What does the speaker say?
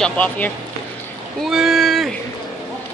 Jump off here. Whee!